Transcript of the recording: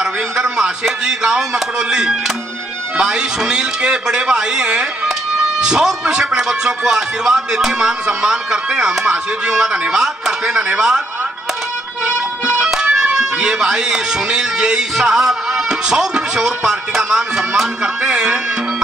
रविंद्र मासे जी गांव मकड़ौली, भाई सुनील के बड़े भाई हैं, 100 रुपये से अपने बच्चों को आशीर्वाद देते, मान सम्मान करते हैं। हम मासे जी का धन्यवाद करते हैं, धन्यवाद। ये भाई सुनील जेई साहब 100 रुपये से और पार्टी का मान सम्मान करते हैं।